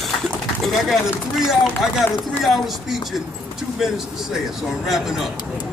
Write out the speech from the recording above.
Because I got a 3-hour speech in 2 minutes to say it, so I'm wrapping up.